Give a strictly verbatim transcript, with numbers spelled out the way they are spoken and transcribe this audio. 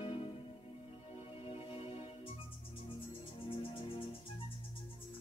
(no speech)